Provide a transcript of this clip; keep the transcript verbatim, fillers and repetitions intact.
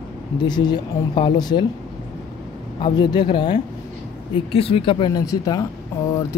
This is omphalocele. आप जो देख रहे हैं इक्कीस वीक का प्रेगनेंसी था और।